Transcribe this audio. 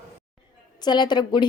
चला तर गुढी.